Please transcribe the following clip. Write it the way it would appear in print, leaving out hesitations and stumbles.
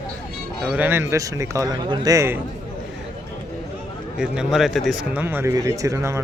ఎవరైనా ఇంట్రెస్ట్ ఉండి కావాలనుకుంటే వీరి నెంబర్ అయితే తీసుకుందాం. మరి వీరి చిరునామా.